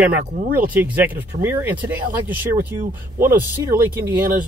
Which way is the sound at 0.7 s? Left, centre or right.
Centre.